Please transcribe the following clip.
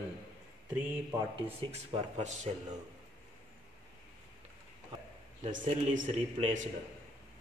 346 for first shell. The cell is replaced.